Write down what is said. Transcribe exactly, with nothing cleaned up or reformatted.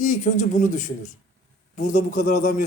İlk önce bunu düşünür. Burada bu kadar adam.